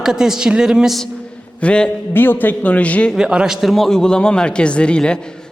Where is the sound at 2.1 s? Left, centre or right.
Left.